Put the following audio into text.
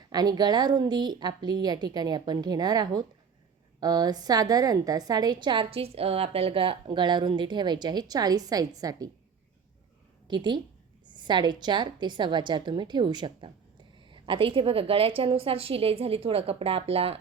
आणि गळा रुंदी आपली या ठिकाणी आपण घेणार आहोत साधारणतः 4.5चीच आपल्याला गळा रुंदी ठेवायची आहे 40 साईजसाठी. किती? 4.5 ते 4.25 तुम्ही ठेवू शकता. आता इथे बघा, गळ्याच्यानुसार शिलाई झाली, थोडा कपडा आपला.